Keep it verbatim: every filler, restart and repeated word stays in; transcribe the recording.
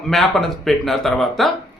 Map అనేది పెట్టిన తర్వాత.